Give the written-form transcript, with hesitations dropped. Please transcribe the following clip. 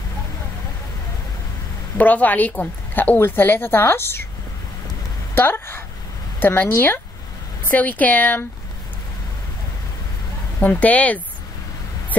برافو عليكم. هقول 13 طرح 8 تساوي كام؟ ممتاز.